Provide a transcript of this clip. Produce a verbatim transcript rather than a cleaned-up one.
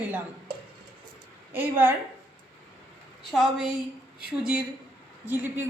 নিলাম। এইবার সব এই সুজির জিলিপি।